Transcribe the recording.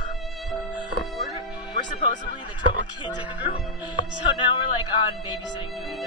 We're supposedly the trouble kids of the group, so now we're like on babysitting duty.